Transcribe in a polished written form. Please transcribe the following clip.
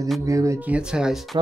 Nego ganhando aí R$ 500 pra